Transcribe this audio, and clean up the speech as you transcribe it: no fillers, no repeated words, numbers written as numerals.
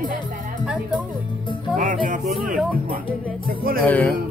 Attends. Ah, c'est Antonio, excuse-moi. C'est quoi le.